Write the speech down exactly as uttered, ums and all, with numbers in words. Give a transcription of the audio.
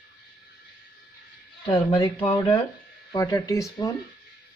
Turmeric powder quarter teaspoon.